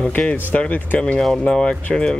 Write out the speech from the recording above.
Okay, it started coming out now actually a